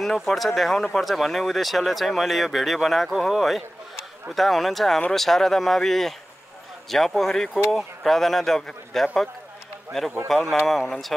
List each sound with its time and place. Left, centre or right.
0.0 s speech: centre